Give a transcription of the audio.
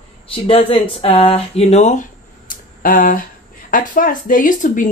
She doesn't, you know, at first there used to be